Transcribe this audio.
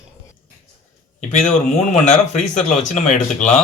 இப்போ இதை ஒரு 3 மணி நேரம் ஃப்ரீசரில் வச்சு நம்ம எடுத்துக்கலாம்.